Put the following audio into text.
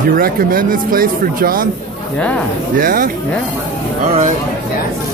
You recommend this place for John? Yeah. Yeah? Yeah. All right.